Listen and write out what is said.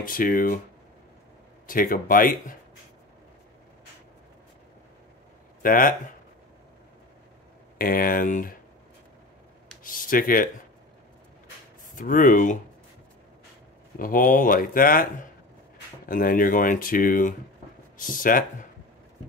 To take a bite that and stick it through the hole like that, and then you're going to set.